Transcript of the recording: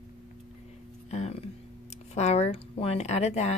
flower one out of that.